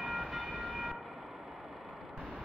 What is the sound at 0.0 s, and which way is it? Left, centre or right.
Train, centre.